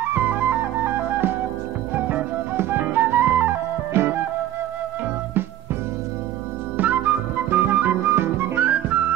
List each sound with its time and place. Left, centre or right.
0.1 s flute: right
2.0 s music: right
3.9 s music: right
6.8 s music: right